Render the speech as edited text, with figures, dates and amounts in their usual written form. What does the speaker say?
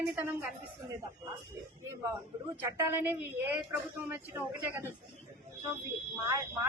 తనం కనిపిస్తుంది తప్ప ఇప్పుడు చట్టాలనేవి ఏ ప్రభుత్వం వచ్చినా ఒకటే కదా సార్. సో మా మా